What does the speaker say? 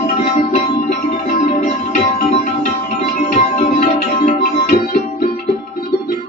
(no speech)